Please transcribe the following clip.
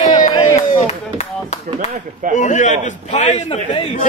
Dramatic effect. Oh yeah, just pie in the face.